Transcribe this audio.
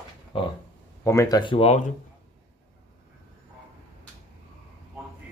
Ó, vou aumentar aqui o áudio.